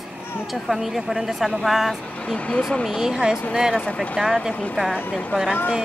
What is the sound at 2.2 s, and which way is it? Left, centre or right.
Speech, left.